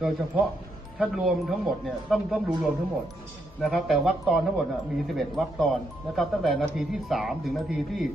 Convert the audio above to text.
โดยเฉพาะถ้ารวมทั้งหมดเนี่ยต้องดูรวมทั้งหมดนะครับแต่วรรคตอนทั้งหมดมี11วรรคตอนนะครับตั้งแต่นาทีที่3ถึงนาทีที่